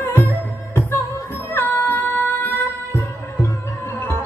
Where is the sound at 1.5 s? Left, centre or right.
Left.